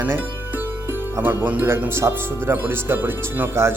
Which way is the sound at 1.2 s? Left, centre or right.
Right.